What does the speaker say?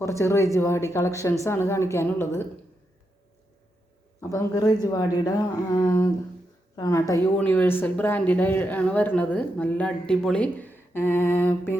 കുറച്ച് റെജ്വാടി കളക്ഷൻസാണ് കാണിക്കാനുള്ളത്. അപ്പോൾ നമുക്ക് റെജ്വാടിയുടെ കാണാട്ടോ. യൂണിവേഴ്സൽ ബ്രാൻഡിന്റെ ആണ് വരുന്നത്. നല്ല അടിപൊളി.